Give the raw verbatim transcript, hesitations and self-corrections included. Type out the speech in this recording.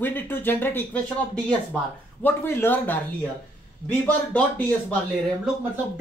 We need to generate equation of D S bar. What we learned earlier, B bar dot D S bar ले रहे हैं हम लोग, मतलब।